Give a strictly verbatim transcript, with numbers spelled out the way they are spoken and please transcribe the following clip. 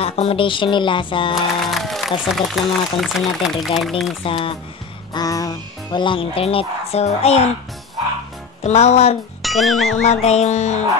Accommodation nila sa pagsagot ng mga concern natin regarding sa uh, walang internet. So, ayun, tumawag kaninang umaga yung